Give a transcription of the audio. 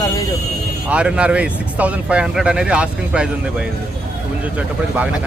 6,500, 6,500 అనేది asking price ఉంది భయ్. ఇది పుంజు వచ్చేటప్పటికి బాగానే.